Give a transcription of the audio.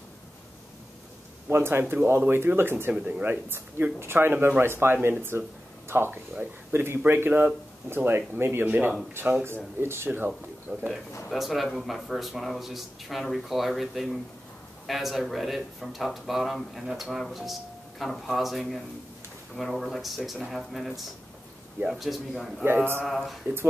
One time through, all the way through, it looks intimidating, right? You're trying to memorize 5 minutes of talking, right? But if you break it up into like maybe a minute chunks, it should help you, okay? Yeah, that's what happened with my first one. I was just trying to recall everything as I read it from top to bottom, and that's when I was just kind of pausing and went over like 6.5 minutes. Yeah. Of just me going, Yeah, it's